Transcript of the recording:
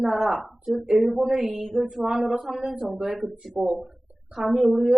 우리나라, 즉 일본의 이익을 주안으로 삼는 정도에 그치고 감히 우리의.